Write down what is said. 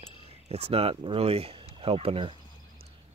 It's not really helping her.